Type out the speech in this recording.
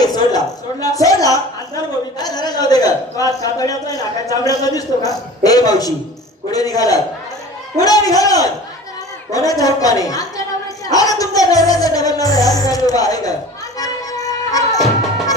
सोडला. सोडला. सोडला. अंधार भाऊ. काय धरायला होते का? तो हात कातड्याचा आहे ना, काय चामड्याचा दिसतो का? ए मावशी, कुठे निघालात? कुठे निघालात? कोणाच्या हुकमाने? आमच्या नवऱ्याच्या. अरे, तुमचा नवऱ्याचा डबल नवरा ह्या ठिकाणी उभा आहे का?